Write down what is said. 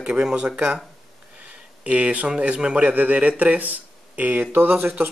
Que vemos acá es memoria DDR3. Todos estos